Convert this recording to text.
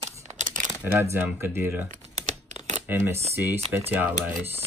Redzam, kad ir MSI speciālais.